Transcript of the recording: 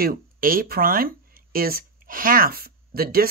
A prime is half the distance.